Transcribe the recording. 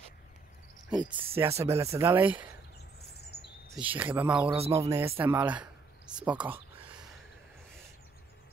Nic, ja sobie lecę dalej. Dzisiaj chyba mało rozmowny jestem, ale spoko.